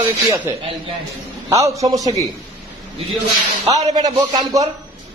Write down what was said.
কি আছে? আও, সমস্যা কি? আরে বেটা, কাল কর।